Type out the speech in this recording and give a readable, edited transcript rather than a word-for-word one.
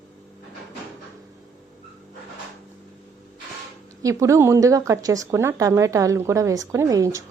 ఇప్పుడు ముందుగా కట్ చేసుకున్న టమాటాలను కూడా వేసుకొని వేయించుకుందాం.